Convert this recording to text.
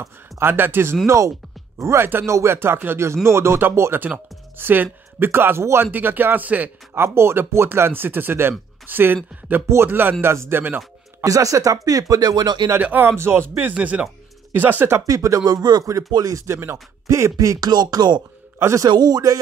And that is now, right now we are talking, there's no doubt about that, you know. Saying, because one thing I can say about the Portland citizens them, saying the Portlanders them, you know, is a set of people them were not in the arms house business, you know. It's a set of people them will work with the police them, you know. PP Clo Clo. As I say, who they